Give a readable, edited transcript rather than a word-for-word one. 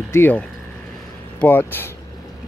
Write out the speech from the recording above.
Deal. But